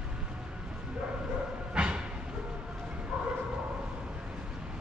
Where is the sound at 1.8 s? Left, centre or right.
Right.